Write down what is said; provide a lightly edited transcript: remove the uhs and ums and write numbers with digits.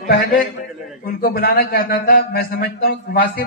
पहले उनको बुलाना चाहता था। मैं समझता हूँ वासिफ।